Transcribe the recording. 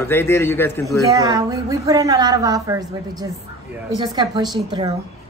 If they did it, you guys can do it as well. Yeah, we put in a lot of offers, but we just kept pushing through.